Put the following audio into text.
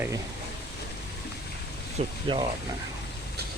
สุดยอดนะ